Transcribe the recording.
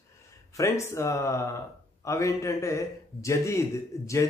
Friends, అవేంటంటే జదీద్.